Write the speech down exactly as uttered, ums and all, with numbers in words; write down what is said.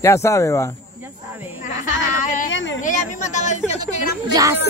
Ya sabe, va. Ya sabe. Ya sabe lo que tiene. Ella misma estaba diciendo que gran Ya.